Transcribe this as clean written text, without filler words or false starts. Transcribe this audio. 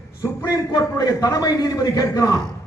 Supreme கோர்ட்டுடைய தலைமை நீதிபதி கேட்கிறார்.